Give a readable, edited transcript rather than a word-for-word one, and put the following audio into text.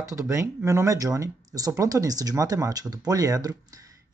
Tudo bem? Meu nome é Johnny, eu sou plantonista de matemática do Poliedro.